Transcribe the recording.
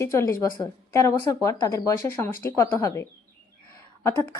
40 বছর। 13 বছর পর তাদের বয়সের সমষ্টি কত হবে? অর্থাৎ।